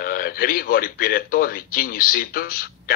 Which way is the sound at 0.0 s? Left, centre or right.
Left.